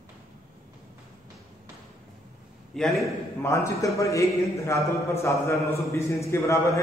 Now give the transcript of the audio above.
यानी मानचित्र पर 1 इंच धरातल पर 7920 इंच के बराबर है।